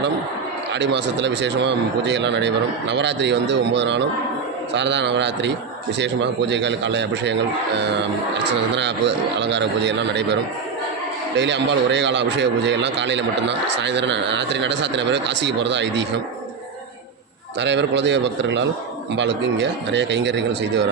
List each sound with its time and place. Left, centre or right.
0.7 s a man's voice: right
8.7 s a man's voice: right
11.3 s a man's voice: right
17.6 s a man's voice: right